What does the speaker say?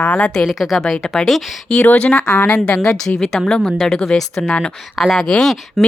చాలా తేలికగా బయటపడి ఈ రోజున ఆనందంగా జీవితంలో ముందడుగు వేస్తున్నాను. అలాగే.